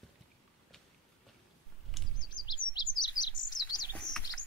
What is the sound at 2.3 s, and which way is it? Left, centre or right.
Chirp, centre.